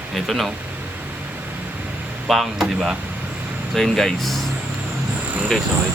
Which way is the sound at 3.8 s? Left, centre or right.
Centre.